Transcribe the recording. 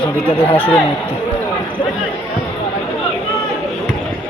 দ্বিতীয় খেলা শুরু মুহূর্তে।